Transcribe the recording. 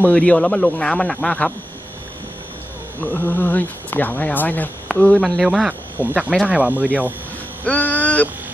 มือเดียวแล้วมันลงน้ำมันหนักมากครับ เอ้ยอย่าไว้อย่าไว้เร็วเอ้ยมันเร็วมาก ผมจับไม่ได้ว่ะมือเดียว